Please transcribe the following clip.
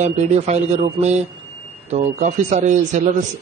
हैं PDF file के रूप में। तो काफ़ी सारे सेलर्स।